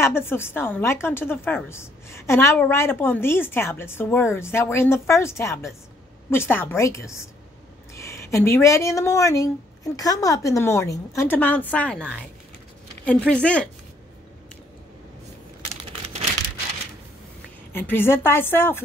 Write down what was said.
Tablets of stone, like unto the first. And I will write upon these tablets the words that were in the first tablets, which thou breakest. And be ready in the morning, and come up in the morning unto Mount Sinai, and present thyself.